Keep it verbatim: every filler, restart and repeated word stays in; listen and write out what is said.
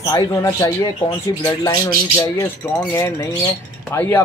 Size होना चाहिए, कौन सी ब्लड लाइन होनी चाहिए, स्ट्रॉन्ग है नहीं है। आइए।